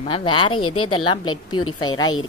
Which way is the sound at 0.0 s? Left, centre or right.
Left.